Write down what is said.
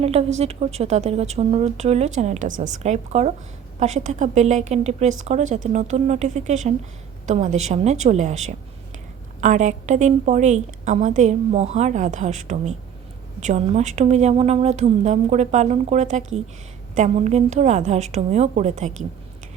চ্যানেলটা ভিজিট করছো তাদের কাছে অনুরোধ রইল, চ্যানেলটা সাবস্ক্রাইব করো, পাশে থাকা বেল আইকনটি প্রেস করো যাতে নতুন নোটিফিকেশান তোমাদের সামনে চলে আসে। আর একটা দিন পরেই আমাদের মহা রাধাষ্টমী। জন্মাষ্টমী যেমন আমরা ধুমধাম করে পালন করে থাকি, তেমন কিন্তু রাধাষ্টমীও করে থাকি।